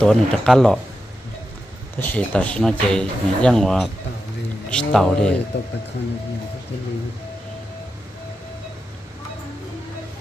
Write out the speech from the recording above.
Tuav nws rov qab los. Tab sis tam sim no ces nws yeej uas tsis tau li.